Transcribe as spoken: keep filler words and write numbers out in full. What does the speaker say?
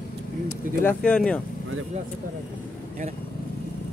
गिलास के गर्ने हो?